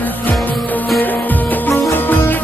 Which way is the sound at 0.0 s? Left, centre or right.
Left.